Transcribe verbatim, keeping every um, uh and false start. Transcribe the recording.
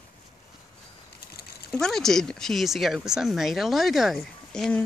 What I did a few years ago was I made a logo in